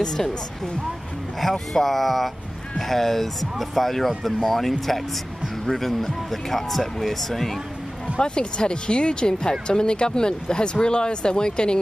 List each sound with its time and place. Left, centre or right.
0.0 s speech: centre
1.4 s speech: centre
8.2 s speech: left